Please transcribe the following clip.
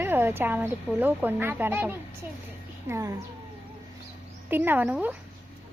చామంతి పూలు కొన్ని కనక. తిన్నావా నువ్వు?